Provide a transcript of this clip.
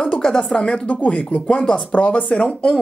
Tanto o cadastramento do currículo quanto as provas serão